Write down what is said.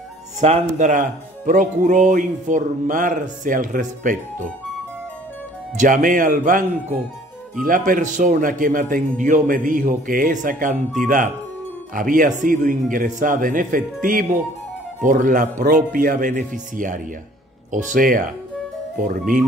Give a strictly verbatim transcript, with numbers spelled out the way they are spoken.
Sandra procuró informarse al respecto. Llamé al banco y la persona que me atendió me dijo que esa cantidad había sido ingresada en efectivo por la propia beneficiaria, o sea, por mí.